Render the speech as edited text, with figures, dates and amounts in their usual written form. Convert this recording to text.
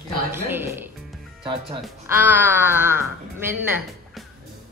Okay. Charge charge. ආ මෙන්න.